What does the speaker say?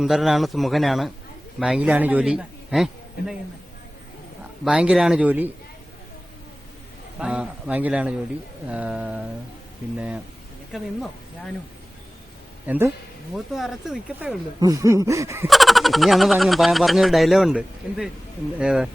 സുന്ദരനാണ്, സുമുഖനാണ്, ബാങ്കിലാണ് ജോലി. ബാങ്കിലാണ് ജോലി. ബാങ്കിലാണ് ജോലി. പിന്നെ നിന്നോ ഞാനും. എന്ത്? മുഖത്ത് അരച്ച് നിക്കത്തേ ഉള്ളു. നീ അന്ന് പറഞ്ഞൊരു ഡയലോഗുണ്ട്. എന്ത്? ഏത്?